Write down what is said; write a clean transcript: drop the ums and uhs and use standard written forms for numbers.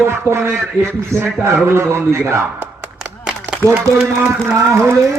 পরিবর্তনের এপিসেন্টার হলো নন্দীগ্রাম। 14ই মার্চ না হলে।